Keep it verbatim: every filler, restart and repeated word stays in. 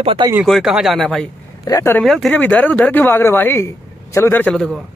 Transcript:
पता ही नहीं कोई कहाँ जाना है भाई। अरे यार टर्मिनल थ्री अब इधर है तो उधर क्यों भाग रहे भाई, चलो इधर चलो। देखो।